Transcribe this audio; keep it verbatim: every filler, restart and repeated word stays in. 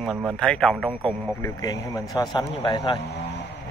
Mình mình thấy trồng trong cùng một điều kiện thì mình so sánh như vậy thôi.